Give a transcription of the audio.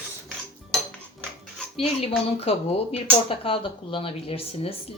Bir limonun kabuğu, bir portakal da kullanabilirsiniz.